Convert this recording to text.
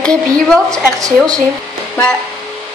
Ik heb hier wat, echt heel simpel. Maar